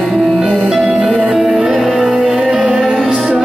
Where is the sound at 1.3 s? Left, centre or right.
Centre.